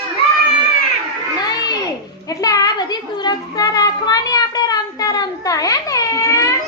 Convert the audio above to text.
નહીં. એટલે આ બધી સુરક્ષા રાખવાની આપણે રમતા રમતા, હે ને?